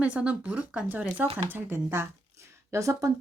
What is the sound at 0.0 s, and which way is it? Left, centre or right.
Speech, centre.